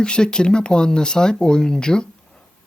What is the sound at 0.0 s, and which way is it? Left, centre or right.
Speech, centre.